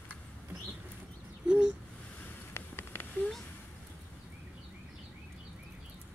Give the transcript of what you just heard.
Mimi. Mimi.